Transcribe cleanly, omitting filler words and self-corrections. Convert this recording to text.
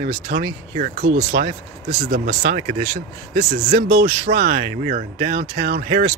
Name is Tony here at Coolest Life. This is the Masonic edition. This is Zimbo Shrine. We are in downtown Harris.